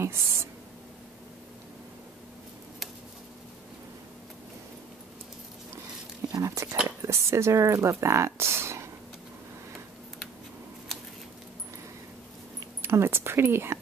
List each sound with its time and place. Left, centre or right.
0.0 s a sound: right
6.4 s speech: right
12.8 s speech: right